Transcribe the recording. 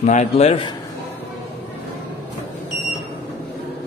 Nightler.